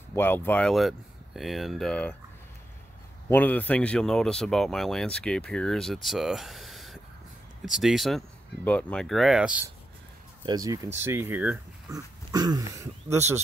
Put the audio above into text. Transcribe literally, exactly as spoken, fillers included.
wild violet, and uh, one of the things you'll notice about my landscape here is it's uh, it's decent, but my grass, as you can see here, this is